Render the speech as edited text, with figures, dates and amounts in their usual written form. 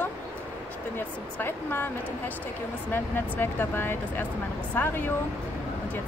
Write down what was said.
Ich bin jetzt zum zweiten Mal mit dem Hashtag Junges Netzwerk dabei, das erste Mal in Rosario und jetzt